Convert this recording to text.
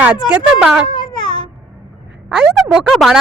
আজকে তো বোকা বানা।